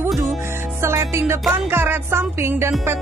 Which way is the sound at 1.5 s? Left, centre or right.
Right.